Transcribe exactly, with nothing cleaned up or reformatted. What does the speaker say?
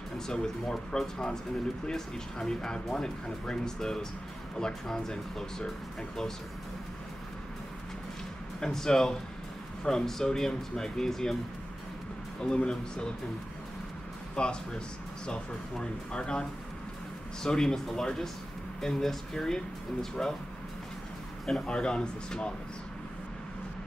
And so with more protons in the nucleus, each time you add one, it kind of brings those electrons in closer and closer. And so from sodium to magnesium, aluminum, silicon, phosphorus, sulfur, chlorine, argon. Sodium is the largest in this period, in this row, and argon is the smallest.